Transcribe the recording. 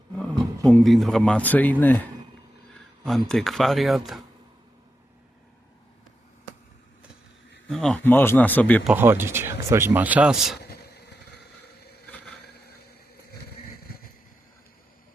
Punkt informacyjny, antykwariat. No, można sobie pochodzić, jak ktoś ma czas.